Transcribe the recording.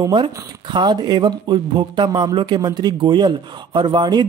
तोमर, खाद्य एवं उपभोक्ता मामलों के मंत्री गोयल और वाणिज्य।